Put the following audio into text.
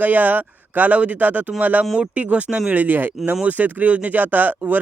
या कालावधीत आता तुम्हाला मोठी घोषणा मिळाली आहे. नमो शेतकरी योजनेची आता.